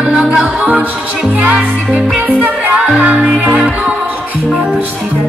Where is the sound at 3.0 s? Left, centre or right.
Right.